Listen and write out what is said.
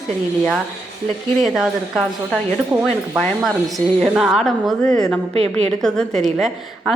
சரியில்லையா, இல்லை கீழே ஏதாவது இருக்கான்னு சொல்லிட்டு எடுக்கவும் எனக்கு பயமாக இருந்துச்சு. ஏன்னா ஆடும் போது நம்ம போய் எப்படி எடுக்கிறதுன்னு தெரியல. ஆனால்.